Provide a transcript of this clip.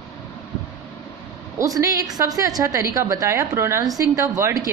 उसने एक सबसे अच्छा तरीका बताया pronouncing the word के।